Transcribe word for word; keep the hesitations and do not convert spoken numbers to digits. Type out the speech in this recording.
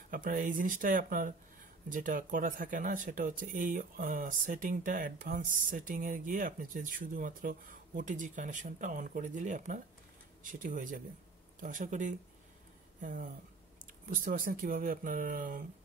আপনার এই জিনিসটাই আপনার যেটা করা থাকে না, সেটা হচ্ছে এই সেটিংটা অ্যাডভান্স সেটিংয়ে গিয়ে আপনি যদি শুধুমাত্র ওটিজি কানেকশনটা অন করে দিলে আপনার সেটি হয়ে যাবে। তো আশা করি বুঝতে পারছেন কিভাবে আপনার।